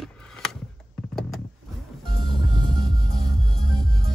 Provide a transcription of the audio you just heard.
(no speech)